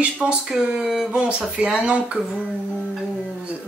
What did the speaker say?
Je pense que, bon, ça fait un an que vous